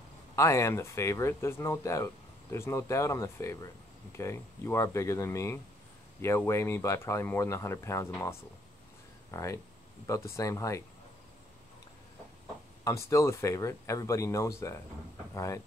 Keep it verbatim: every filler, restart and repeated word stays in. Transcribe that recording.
I am the favorite. There's no doubt. There's no doubt I'm the favorite. Okay? You are bigger than me. You outweigh me by probably more than a hundred pounds of muscle. All right? About the same height. I'm still the favorite. Everybody knows that. All right?